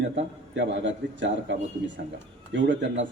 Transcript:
आता त्या भागातली चार कामं तुम्ही सांगा, एवढं त्यांना.